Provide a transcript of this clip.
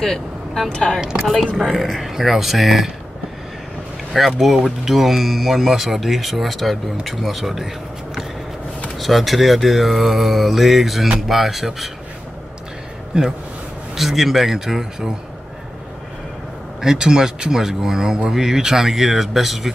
Good. I'm tired. My legs burn. Yeah, like I was saying, I got bored with doing one muscle a day, so I started doing two muscle a day. So today I did legs and biceps. You know, just getting back into it. So ain't too much going on, but we trying to get it as best as we